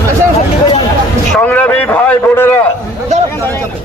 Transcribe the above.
সংগ্রামী ভাই বোনেরা।